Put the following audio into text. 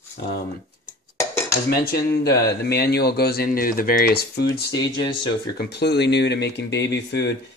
As mentioned, the manual goes into the various food stages, so if you're completely new to making baby food,